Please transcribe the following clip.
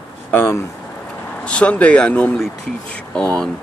Sunday I normally teach on